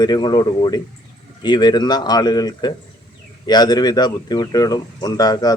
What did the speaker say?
സൗകര്യങ്ങളോടുകൂടി ഈ വരുന്ന ആളുകൾക്ക് യാതൊരുവിധ ബുദ്ധിമുട്ടുകളും ഉണ്ടാകാതെ.